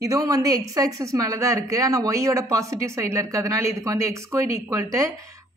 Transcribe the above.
இதுவும் வந்து X axis மேலே தான் இருக்குது, ஆனால் ஒய்யோட பாசிட்டிவ் சைடில் இருக்குது. அதனால இதுக்கு வந்து X square equal to